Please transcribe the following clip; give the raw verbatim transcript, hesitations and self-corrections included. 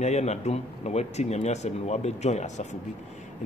Ayɛ n'adom na watie Nyame asɛm na wabɛjoin asafo bi.